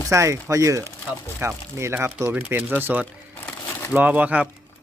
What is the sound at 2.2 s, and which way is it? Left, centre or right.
A man's voice, centre.